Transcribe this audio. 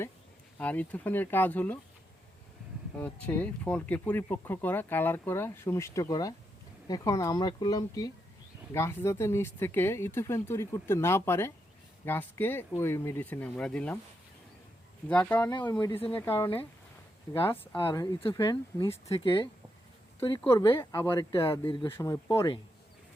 আর ইথোফেনের কাজ হলো হচ্ছে ফলকে পরিপক্ক করা, কালার করা, সুমিষ্ট করা। এখন আমরা করলাম কি, গাছ যাতে নিচ থেকে ইথোফেন তৈরি করতে না পারে, গাছকে ওই মেডিসিন আমরা দিলাম, যার কারণে ওই মেডিসিনের কারণে গাছ আর ইথোফেন নিচ থেকে তৈরি করবে আবার একটা দীর্ঘ সময় পরে।